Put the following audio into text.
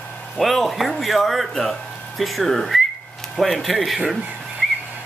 Well, here we are at the Fisher Plantation.